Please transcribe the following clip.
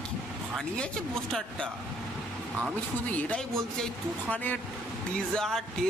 বানিয়েছে পোস্টারটা। আমি শুধু এটাই বলতে চাই, তুফানের টিজার।